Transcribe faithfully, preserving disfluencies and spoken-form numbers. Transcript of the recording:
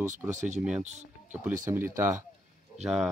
Os procedimentos que a Polícia Militar já